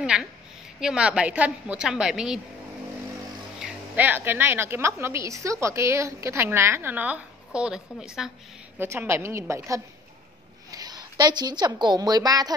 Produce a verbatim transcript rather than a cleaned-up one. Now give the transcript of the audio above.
Ngắn nhưng mà bảy thân, một trăm bảy mươi nghìn. Đây ạ, cái này là cái móc nó bị xước vào cái cái thành lá là nó khô rồi, không bị sao. một trăm bảy mươi nghìn bảy thân. T chín trầm cổ mười ba thân.